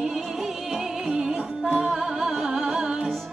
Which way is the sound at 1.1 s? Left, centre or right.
Centre.